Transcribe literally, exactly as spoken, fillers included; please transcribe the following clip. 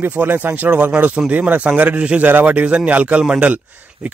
Four line sanction work నడుస్తుంది. మనకు Sangareddy district, Zaheerabad division, Nyalkal mandal.